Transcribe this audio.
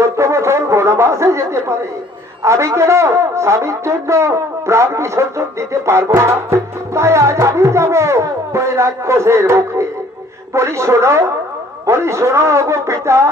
14 বছর বনবাসে যেতে পারে, আমি কেন স্বামীর জন্য প্রাণ বিসর্জন দিতে পারবো না? তাই আজ আমি যাব ওই রাক্ষসের মুখে। বলি শোনো, বলি শোনো গো পিতা।